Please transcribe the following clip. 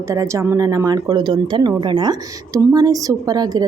ಥರ ಜಾಮೂನನ್ನು ಮಾಡ್ಕೊಳ್ಳೋದು ಅಂತ ನೋಡೋಣ. ತುಂಬಾ ಸೂಪರಾಗಿರುತ್ತೆ.